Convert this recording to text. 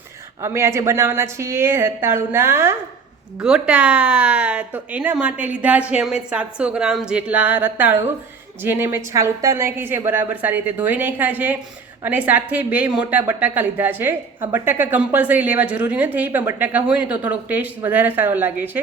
અમે આજે બનાવવાના છીએ રતાળુના ગોટા. તો એના માટે લીધા છે અમે 700 ગ્રામ જેટલા રતાળુ, જેને મેં છાલ ઉતાર નાખી છે, બરાબર સારી રીતે ધોઈ નાખ્યા છે અને સાથે બે મોટા બટાકા લીધા છે. આ બટાકા કમ્પલસરી લેવા જરૂરી નથી, પણ બટાકા હોય ને તો થોડોક ટેસ્ટ વધારે સારો લાગે છે.